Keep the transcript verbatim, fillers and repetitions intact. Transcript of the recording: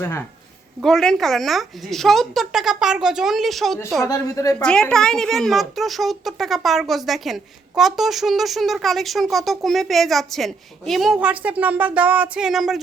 হ্যাঁ। Golden colour না? সত্তর টাকা পার গজ, অনলি সত্তর। সাদার ভিতরে পাড়টা কিন্তু খুব যেটাই নেবেন সুন্দর। মাত্র সত্তর টাকা পার গজ। দেখেন কত সুন্দর সুন্দর কালেকশন, কত কমে পেয়ে যাচ্ছেন। Imo WhatsApp number দেওয়া আছে, এই নাম্বার।